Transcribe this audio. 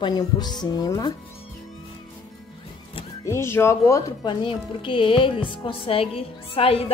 Paninho por cima. E jogo outro paninho porque eles conseguem sair.